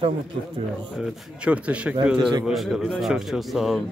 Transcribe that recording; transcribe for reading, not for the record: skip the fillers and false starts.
Mutluluk diyoruz. Evet, çok teşekkür ederim başkanım. Çok çok sağ olun.